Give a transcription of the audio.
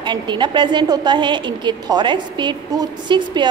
Antenna present होता है। इनके थॉरेक्स पे 2-6 पेयर।